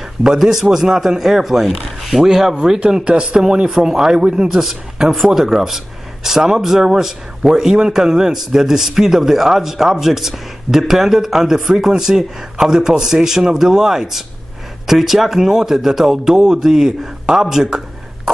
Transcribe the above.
But this was not an airplane. We have written testimony from eyewitnesses and photographs. Some observers were even convinced that the speed of the objects depended on the frequency of the pulsation of the lights. Tretyak noted that although the object